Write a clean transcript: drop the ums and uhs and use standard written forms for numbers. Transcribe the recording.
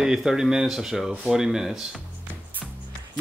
30 minutes or so, 40 minutes.